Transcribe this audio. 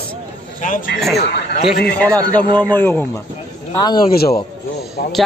Kamchilik yo'q. Texnik holatida muammo yo'q umuman. Hamma yo'lga javob.